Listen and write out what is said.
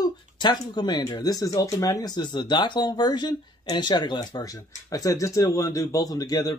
Tactical Commander. This is Ultra Magnus. This is the Diaclone version and Shatterglass version. Like I said, just didn't want to do both of them together.